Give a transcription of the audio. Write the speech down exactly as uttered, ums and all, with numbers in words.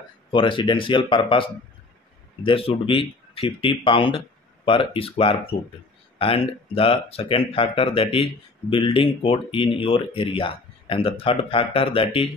For residential purpose, there should be fifty pound per square foot. And the second factor, that is building code in your area. And the third factor, that is